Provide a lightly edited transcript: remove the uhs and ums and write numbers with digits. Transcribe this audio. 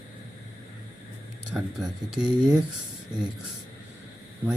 Third bracket, এই x x.